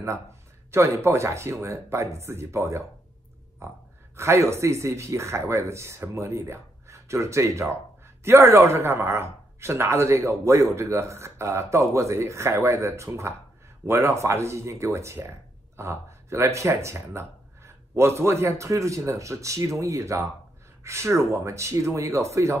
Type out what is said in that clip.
呢，叫你报假新闻，把你自己爆掉，啊，还有 CCP 海外的沉默力量，就是这一招。第二招是干嘛啊？是拿着这个我有这个盗国贼海外的存款，我让法治基金给我钱啊，就来骗钱的。我昨天推出去的是其中一张，是我们其中一个非常。